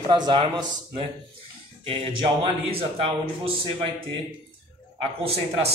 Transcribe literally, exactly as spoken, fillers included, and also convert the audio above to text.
Para as armas, né, é, de alma lisa, tá? Onde você vai ter a concentração.